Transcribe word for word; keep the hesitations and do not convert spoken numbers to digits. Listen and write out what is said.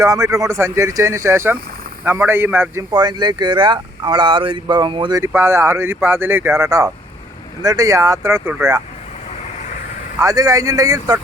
Kilometre ഇങ്ങോട്ട് സഞ്ചരിച്ചതിന് ശേഷം നമ്മുടെ ഈ മെർജിങ് പോയിന്റിലേക്ക് കയറുക. നമ്മൾ ആറ് വരി, മൂന്ന് വരി പാത, ആറ് വരി പാതയിലേക്ക് കയറട്ടോ. എന്നിട്ട് യാത്ര തുടരുക. അത് കഴിഞ്ഞിട്ടുണ്ടെങ്കിൽ തൊട്ട്.